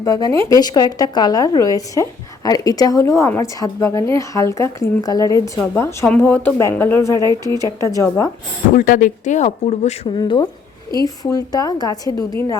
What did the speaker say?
বাগানে বেশ কয়েকটা কালার রয়েছে। আর এটা হলো আমার ছাদ বাগানের হালকা ক্রিম কালারের জবা, সম্ভবত ব্যাঙ্গালোর ভ্যারাইটির একটা জবা। ফুলটা দেখতে অপূর্ব সুন্দর। এই ফুলটা গাছে দুদিন।